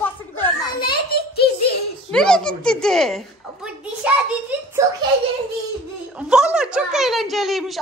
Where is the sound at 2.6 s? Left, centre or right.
Centre.